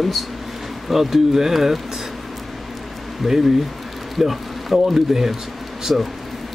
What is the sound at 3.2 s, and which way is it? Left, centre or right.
Speech, centre.